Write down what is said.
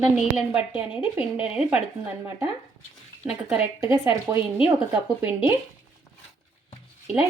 నీళ్ళని బట్టి అనేది పిండి అనేది పడుతుంది అనమాట. నాకు కరెక్ట్గా సరిపోయింది ఒక కప్పు పిండి. ఇలా.